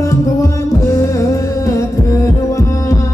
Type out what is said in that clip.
ถวายมือเธอว่า